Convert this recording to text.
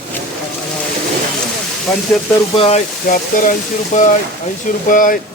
75 रुपये, 76, 80 रुपये, 80 रुपये.